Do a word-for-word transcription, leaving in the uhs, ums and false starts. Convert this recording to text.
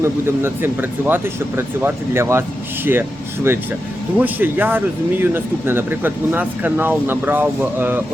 Ми будемо над цим працювати, щоб працювати для вас ще швидше. Тому що я розумію наступне: наприклад, у нас канал набрав е,